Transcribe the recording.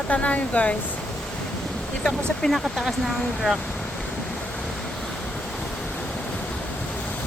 Tanayo guys. Dito ako sa pinakataas ng rock.